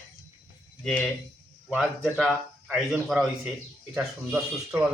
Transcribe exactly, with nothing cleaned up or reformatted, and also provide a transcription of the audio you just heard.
যে ওয়াজ যেটা আয়োজন করা হয়েছে, এটা সুন্দর সুষ্ঠুভাবে।